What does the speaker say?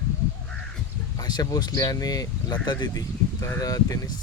आशा भोसले आणि लता दिदी, तर त्यांनी.